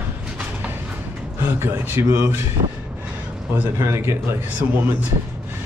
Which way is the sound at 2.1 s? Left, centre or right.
Right.